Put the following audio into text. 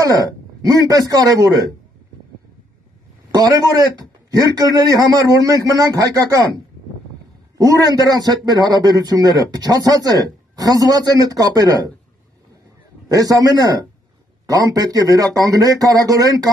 Նույնպես կարևոր է։ Կարևոր է այդ երկրների համար, որ մենք մնանք հայկական։ Ո՞ւր են դրանց հետ մեր հարաբերությունները։ Փչացած է, խզված են այդ կապերը։ Այս ամենը կամ պետք է վերականգնեք արագորեն, կամ